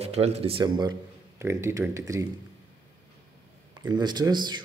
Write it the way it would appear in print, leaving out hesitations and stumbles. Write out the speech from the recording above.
12th December 2023. Investors